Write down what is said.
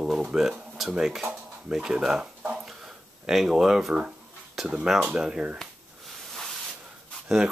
A little bit to make it angle over to the mount down here. And then of